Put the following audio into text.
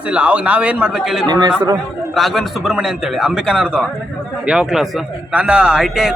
ಇಲ್ಲ. ಅವಾಗ ನಾವೇನ್ ಮಾಡ್ಬೇಕು ಹೇಳಿ? ನಿಮ್ಮ ಹೆಸರು? ರಾಘವೇಂದ್ರ ಸುಬ್ರಹ್ಮಣ್ಯ ಅಂತೇಳಿ, ಅಂಬಿಕಾನಗರದವ. ಯಾವ ಕ್ಲಾಸು? ನಾನು ITI.